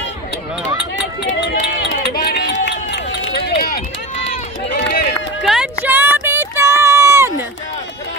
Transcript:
Good job, Ethan!